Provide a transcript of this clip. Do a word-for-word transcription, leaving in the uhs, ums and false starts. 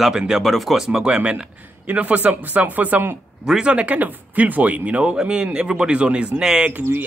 Happened there, but of course, Maguire, man, you know, for some, some, for some reason, I kind of feel for him. You know, I mean, everybody's on his neck. We,